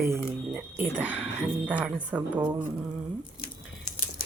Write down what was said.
പിന്നെ ഇത് എന്താണ് സംഭവം?